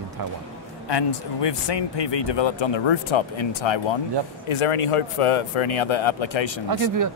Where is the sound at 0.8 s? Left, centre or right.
Left.